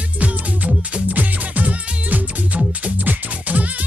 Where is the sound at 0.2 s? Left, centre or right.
Right.